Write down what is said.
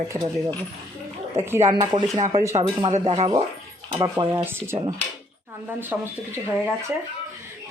খেতে দিয়ে দেবো। তা কী রান্না করেছি না করেছি সবই তোমাদের দেখাবো, আবার পরে আসছি, চলো। খানদান সমস্ত কিছু হয়ে গেছে।